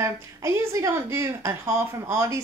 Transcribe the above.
I usually don't do a haul from Aldi.